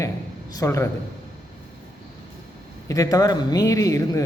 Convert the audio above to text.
சொல்கிறது. இதை தவிர மீறி இருந்தது.